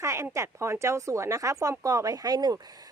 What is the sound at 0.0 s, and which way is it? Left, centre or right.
Speech, right.